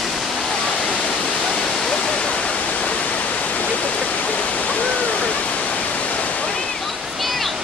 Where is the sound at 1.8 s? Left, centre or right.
Centre.